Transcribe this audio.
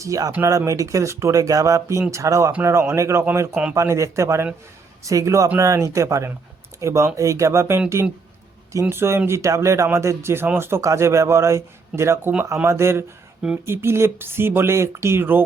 আপনারা মেডিকেল স্টোরে গ্যাবাপিন ছাড়াও আপনারা অনেক রকমের কোম্পানি দেখতে পারেন, সেগুলো আপনারা নিতে পারেন। এবং এই gabapentin 300 mg tablet আমাদের যে সমস্ত কাজে ব্যবহার হয়, যেরকম আমাদের ইপিলেপসি বলে একটি রোগ।